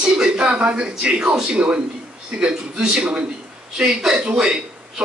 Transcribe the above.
基本上它是个结构性的问题，是个组织性的问题，所以戴主委。